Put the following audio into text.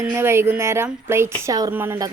ഇന്ന് വൈകുന്നേരം പ്ലേറ്റ് ഷവർമാണ് ഉണ്ടാക്കുന്നത്.